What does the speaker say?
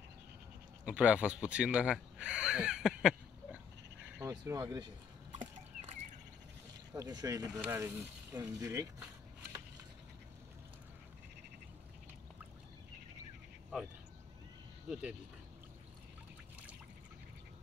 Nu prea a fost puțin, dar hai. Am exprimat greșit. Facem și o eliberare în direct. Uite. Du-te, Dic.